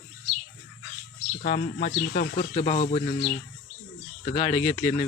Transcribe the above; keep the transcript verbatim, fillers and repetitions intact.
काम माझे मी काम करतोय भावा बहिणींनो. तर गाडी घेतली नवीन.